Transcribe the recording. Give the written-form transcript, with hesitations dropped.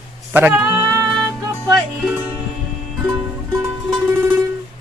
Para Sa kapait.